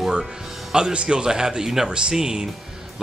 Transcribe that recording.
Or other skills I have that you've never seen.